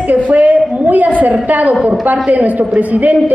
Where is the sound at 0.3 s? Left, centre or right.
Right.